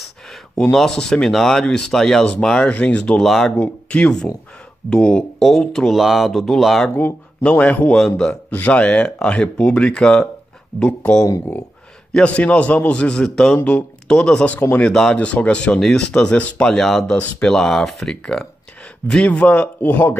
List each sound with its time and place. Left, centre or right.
0.6 s speech: centre
3.3 s speech: centre
3.5 s speech: left
4.0 s speech: centre
5.9 s speech: centre
7.4 s speech: centre
7.9 s speech: centre
8.3 s speech: left
14.5 s speech: left
14.9 s speech: centre
15.1 s speech: centre
18.1 s speech: centre